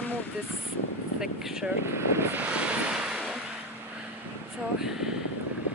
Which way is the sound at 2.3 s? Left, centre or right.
Centre.